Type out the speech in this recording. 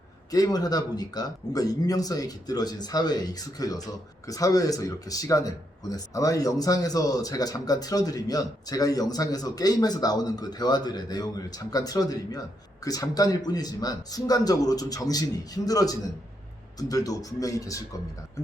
게임을 하다 보니까 뭔가 익명성에 깃들어진 사회에 익숙해져서 그 사회에서 이렇게 시간을 보냈어요. 아마 이 영상에서 제가 잠깐 틀어드리면, 제가 이 영상에서 게임에서 나오는 그 대화들의 내용을 잠깐 틀어드리면 그 잠깐일 뿐이지만 순간적으로 좀 정신이 힘들어지는 분들도 분명히 계실 겁니다.